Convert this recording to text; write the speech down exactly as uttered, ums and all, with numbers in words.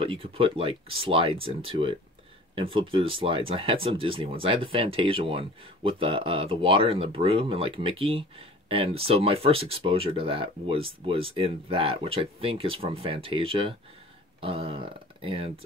But you could put like slides into it and flip through the slides. And I had some Disney ones. I had the Fantasia one with the uh, the water and the broom and like Mickey. And so my first exposure to that was was in that, which I think is from Fantasia. Uh, and